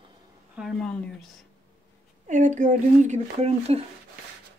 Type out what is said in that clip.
Harmanlıyoruz. Evet, gördüğünüz gibi kırıntı.